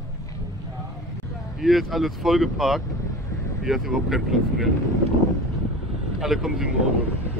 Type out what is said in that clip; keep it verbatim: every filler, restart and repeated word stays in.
Hier ist alles vollgeparkt. Hier ist überhaupt kein Platz mehr. Alle kommen sie im Auto.